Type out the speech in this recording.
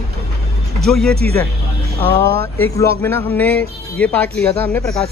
जो ये चीज़ है, एक व्लॉग में ना हमने ये पार्ट लिया था, हमने प्रकाश।